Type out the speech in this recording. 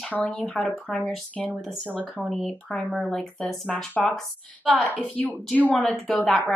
Telling you how to prime your skin with a silicone primer like the Smashbox. But if you do want to go that route,